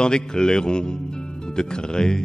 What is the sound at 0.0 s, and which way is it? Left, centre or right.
A man's voice, left.